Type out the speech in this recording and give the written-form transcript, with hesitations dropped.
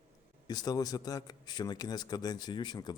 І сталося так, що на кінець каденції Ющенка.